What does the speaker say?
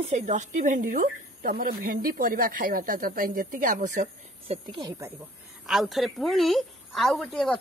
ସେଇ 10ଟି ଭେଣ୍ଡିରୁ ତମର ଭେଣ୍ଡି ପରିବା ଖାଇବାଟା ତା ପାଇଁ ଯେତିକି ଆବଶ୍ୟକ ସେତିକି ହେଇପାରିବ। ଆଉ ଥରେ ପୁଣି ଆଉ ଗୋଟିଏ ଗଛ।